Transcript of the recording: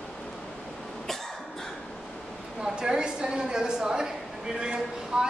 Now Terry is standing on the other side, and we're doing a high